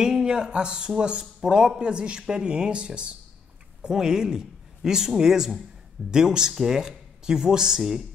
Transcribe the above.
Tenha as suas próprias experiências com Ele. Isso mesmo, Deus quer que você